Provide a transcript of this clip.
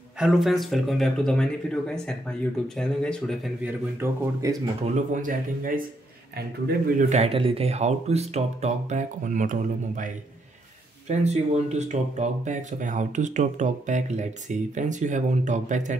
Hello friends, welcome back to the my new video guys at my YouTube channel guys. Today friends we are going to talk about guys Motorola phone setting guys, and today video title is guys how to stop talkback on Motorola mobile. Friends, you want to stop talkback, so how to stop talkback, let's see. Friends, you have on talkback setting.